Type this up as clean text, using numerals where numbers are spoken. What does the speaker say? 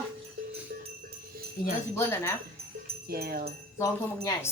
อีหยัง แล้วสิเบิดแล้วนะ แจว ซองทงบักใหญ่